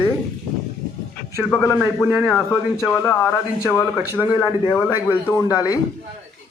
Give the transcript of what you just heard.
శిల్పకళ నైపుణ్యాన్ని ఆస్వాదించే వాళ్ళు, ఆరాధించే వాళ్ళు ఖచ్చితంగా ఇలాంటి దేవాలయానికి వెళ్తూ ఉండాలి.